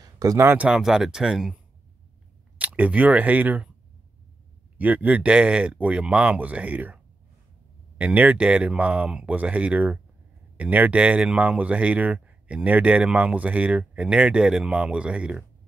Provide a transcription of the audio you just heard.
Because 9 times out of 10, if you're a hater, your dad or your mom was a hater. And their dad and mom was a hater. And their dad and mom was a hater. And their dad and mom was a hater. And their dad and mom was a hater.